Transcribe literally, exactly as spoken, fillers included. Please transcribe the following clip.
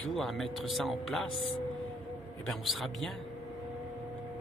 Jour à mettre ça en place, eh bien on sera bien.